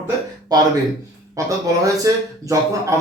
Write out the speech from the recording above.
করতে পারবেন। অর্থাৎ বলা হয়েছে যখন।